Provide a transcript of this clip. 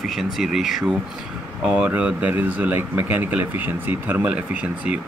Efficiency ratio, or there is like mechanical efficiency, thermal efficiency.